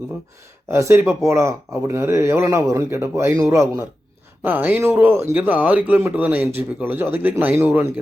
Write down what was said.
சரிப்பா போகலாம் அப்படின்னாரு. எவ்வளோண்ணா வரும்னு கேட்டப்போ 500 ரூவா ஆகுனார். நான் 500 ரூவா, இங்கேருந்து 6 கிலோமீட்டர் தானே என்ஜிபி காலேஜ், அதுக்கு எதுக்கு நான் 500 ரூவான்னு கேட்டேன்.